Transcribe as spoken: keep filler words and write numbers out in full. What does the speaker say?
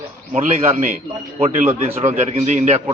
మురళీ గారిని పోటీలో దించడం జరిగింది ఇండియా.